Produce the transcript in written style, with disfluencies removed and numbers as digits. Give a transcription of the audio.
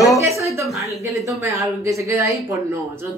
Que eso le tome, que le tome algo, que se quede ahí, pues no. Eso.